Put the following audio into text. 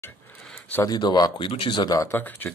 Sad ide ovako, idući zadatak će